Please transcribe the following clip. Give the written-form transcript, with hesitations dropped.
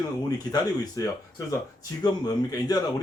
운이 기다리고 있어요. 그래서 지금 뭡니까? 이제는 우리.